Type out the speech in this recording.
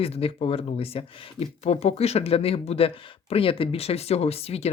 До них повернулися. І поки що для них буде прийнято більше всього в світі.